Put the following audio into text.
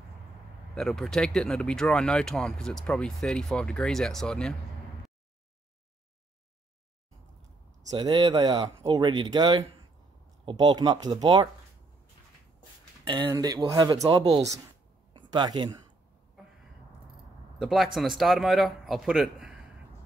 That'll protect it and it'll be dry in no time because it's probably 35 degrees outside now. So there they are, all ready to go. I'll bolt them up to the bike and it will have its eyeballs back in. The black's on the starter motor. I'll put it